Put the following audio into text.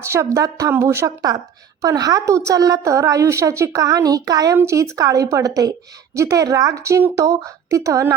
शब्दात थांबू शकतात, पण हात उचलला तर आयुष्याची कहाणी कायमचीच काळी पडते. जिथे राग जिंकतो तिथं.